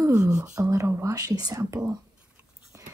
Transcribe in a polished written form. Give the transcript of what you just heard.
Ooh, a little washi sample.